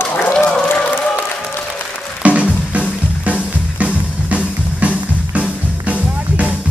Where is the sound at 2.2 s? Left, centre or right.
Right.